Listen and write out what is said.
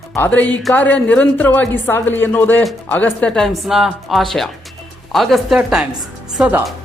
ಆದರೆ ಈ ಕಾರ್ಯ ನಿರಂತರವಾಗಿ ಸಾಗಲಿ ಎನ್ನುವುದೇ ಅಗಸ್ತ್ಯ ಟೈಮ್ಸ್ನ ಆಶಯ. ಅಗಸ್ತ್ಯ ಟೈಮ್ಸ್, ಸದಾ.